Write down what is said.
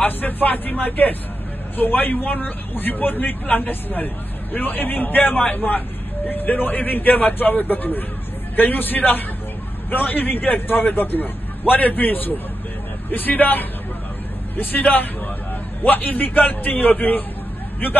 I said fighting my case. So why you want to deport me clandestinely? You don't even get they don't even get my travel document. Can you see that? They don't even get travel document. What they doing so? You see that? You see that? What illegal thing you're doing? You got.